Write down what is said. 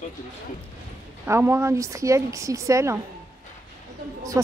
Armoire industrielle XXL.